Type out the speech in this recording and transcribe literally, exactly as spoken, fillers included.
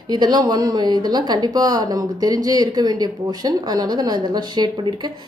இதெல்லாம் ஒன் இதெல்லாம் கண்டிப்பாக நமக்கு தெரிஞ்சே இருக்க வேண்டிய போர்ஷன். அதனால தான் நான் இதெல்லாம் ஷேட் பண்ணியிருக்கேன்.